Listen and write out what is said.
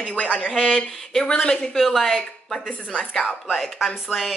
Heavy weight on your head. It really makes me feel like this is my scalp. Like I'm slaying.